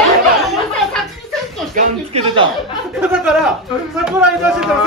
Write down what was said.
ガンつけてた。だから桜井出してたら。